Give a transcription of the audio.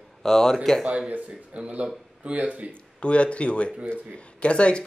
और क्या? 5 या 6, मतलब 2 या 3। 2 या 3 हुए। 2 या 3। कैसा?